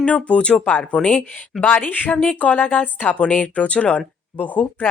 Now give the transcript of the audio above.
পুজো পার্বণে বাড়ির সামনে কলা গাছ স্থাপনের প্রচলন বহু।